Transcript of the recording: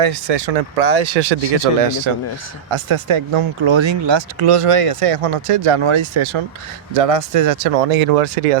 সেশনে প্রায় শেষের দিকে চলে আসছে, আস্তে আস্তে একদম closing, last close হয়ে গেছে। এখন হচ্ছে জানুয়ারি সেশন, যারা আসতে যাচ্ছেন অনেক ইউনিভার্সিটি।